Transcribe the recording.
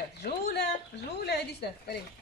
Жуля, Жуля, иди сюда, скорее.